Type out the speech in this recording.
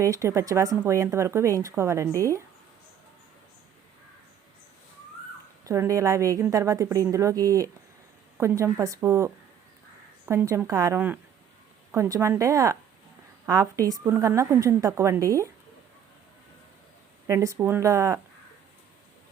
Paste పచ్చివాసన పోయేంత వరకు వేయించుకోవాలండి. చూడండి, ఇలా వేగిన తర్వాత ఇప్పుడు ఇందులోకి కొంచెం పసుపు, కొంచెం కారం, కొంచెం అంటే half tea spoon కన్నా కొంచెం తక్కువ అండి, 2 స్పూన్ల.